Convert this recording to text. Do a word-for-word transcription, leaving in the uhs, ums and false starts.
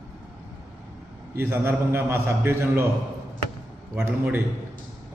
ఈ సందర్భంగా మా సబ్ డివిజన్లో వడ్లమూడి.